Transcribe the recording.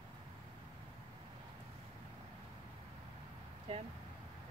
10.